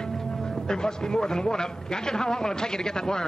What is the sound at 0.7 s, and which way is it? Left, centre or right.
Speech, left.